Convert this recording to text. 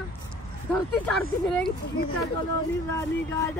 धरती चाटती फिरेगी। गीता कॉलोनी, रानी गार्डन।